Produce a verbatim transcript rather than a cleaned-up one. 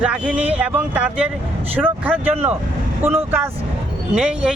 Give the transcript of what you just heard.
রাখিনি এবং তাদের সুরক্ষার জন্য কোনো কাজ নেই। এই।